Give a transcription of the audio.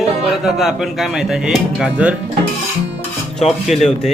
परत आता आपण काय माहीत आहे, गाजर चॉप केले होते.